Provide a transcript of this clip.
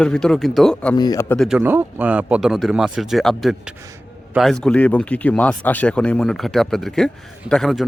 এর ভিতরেও কিন্তু আমি আপনাদের জন্য পদ্মা নদীর মাছের যে আপডেট প্রাইসগুলি এবং কি কি মাছ আসে এখন এই মৈনট ঘাটে আপনাদেরকে দেখানোর জন্য।